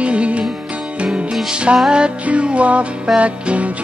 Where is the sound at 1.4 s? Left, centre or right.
Right.